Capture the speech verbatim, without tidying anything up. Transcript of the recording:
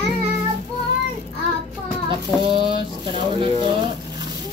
Tapos, tanaw na to.